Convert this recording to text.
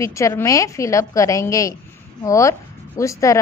Picture में fill up करेंगे और उस तरह।